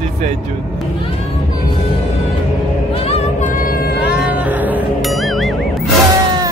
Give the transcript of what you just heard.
Si Sejun.